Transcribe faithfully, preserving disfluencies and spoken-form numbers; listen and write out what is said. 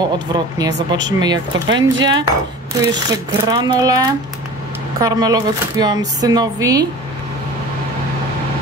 Odwrotnie. Zobaczymy, jak to będzie. Tu jeszcze granole karmelowe kupiłam synowi.